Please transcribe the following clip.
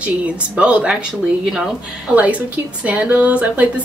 Jeans, both actually, you know. I like some cute sandals. I played the